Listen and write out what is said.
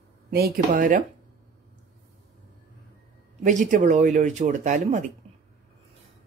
നെയ്ക്ക് പകരം vegetable oil ഒഴിച്ചു കൊടുത്താലും മതി.